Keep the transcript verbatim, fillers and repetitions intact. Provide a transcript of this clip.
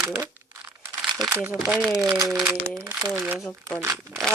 이렇게 해서 빨리 해서 여섯 번.